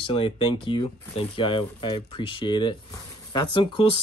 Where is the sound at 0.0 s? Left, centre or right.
Centre.